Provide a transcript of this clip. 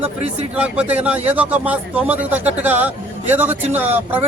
Free seat రాకపోతే కన్నా ఏదో ఒక మా స్తోమతకు తగ్గట్టుగా ఏదో ఒక చిన్న ప్రైవేట్.